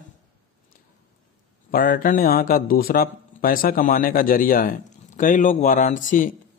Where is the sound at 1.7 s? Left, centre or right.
Left.